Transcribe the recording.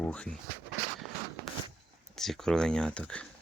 Вухий. Цих кроленяток.